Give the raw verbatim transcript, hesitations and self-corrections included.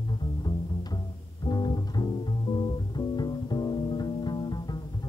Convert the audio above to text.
(no speech)